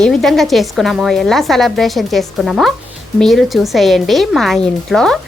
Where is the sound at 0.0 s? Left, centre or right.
Centre.